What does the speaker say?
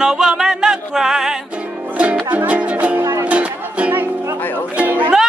No woman, no cry. No.